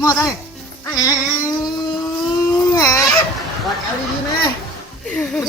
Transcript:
มอไซค์ กอดแอวดีๆ แม่